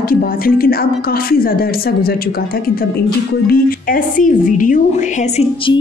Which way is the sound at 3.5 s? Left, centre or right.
Left.